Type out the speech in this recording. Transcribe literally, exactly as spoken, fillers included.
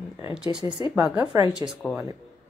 Add చేసేసి బాగా fry చేసుకోవాలి.